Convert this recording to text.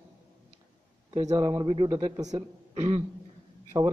তো যারা আমার ভিডিওটা দেখতেছেন সবার।